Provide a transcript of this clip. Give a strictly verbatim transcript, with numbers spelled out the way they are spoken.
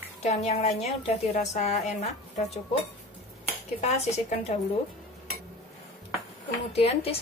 Dan yang lainnya udah dirasa enak, udah cukup. Kita sisihkan dahulu. Kemudian di